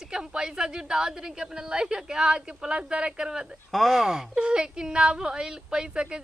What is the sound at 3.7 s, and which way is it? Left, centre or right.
Speech, centre.